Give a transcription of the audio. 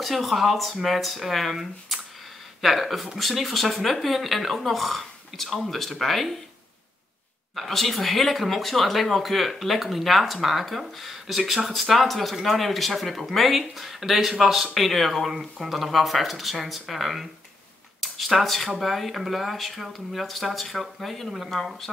Cocktail gehad met, ja, er moest in ieder geval 7-Up in en ook nog iets anders erbij. Nou, het was in ieder geval een hele lekkere mocktail en het leek me wel een keer lekker om die na te maken. Dus ik zag het staan, toen dacht ik, nou neem ik de 7-Up ook mee. En deze was €1 en komt dan nog wel 25 cent statiegeld bij, emballagegeld, hoe noem je dat? Statiegeld? Nee, hoe noem je dat nou?